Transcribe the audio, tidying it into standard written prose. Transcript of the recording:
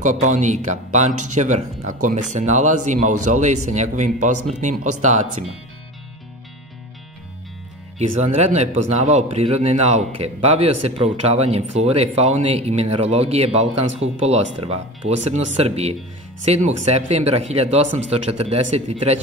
Kopaonika, Pančićev vrh, na kome se nalazi mauzolej sa njegovim posmrtnim ostacima. Izvanredno je poznavao prirodne nauke, bavio se proučavanjem flore, faune i mineralogije Balkanskog poluostrva, posebno Srbije. 7. septembra 1843.